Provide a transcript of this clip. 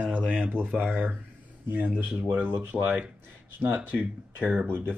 Out of the amplifier, and this is what it looks like. It's not too terribly difficult.